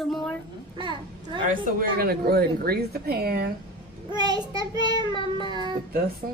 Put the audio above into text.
Some more. All right, so we're gonna go ahead and grease the pan. Grease the pan, Mama. With some.